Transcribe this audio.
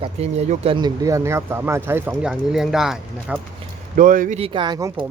กัดที่มีอายุเกิน 1 เดือนนะครับ สามารถใช้ 2 อย่างนี้เลี้ยงได้นะครับ โดยวิธีการของผม